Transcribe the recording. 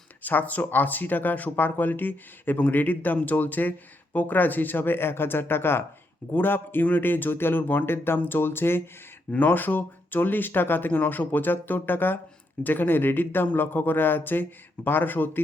780 টাকা super quality এবং রেডির দাম চলছে পোখরাজ হিসাবে 1000 টাকা। গুড়াপ ইউনিটে জ্যোতি আলুর বন্ডের দাম চলছে 940 টাকা থেকে 975 টাকা, যেখানে রেডির দাম লক্ষ্য করা যাচ্ছে 1200।